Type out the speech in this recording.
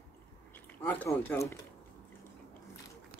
I can't tell.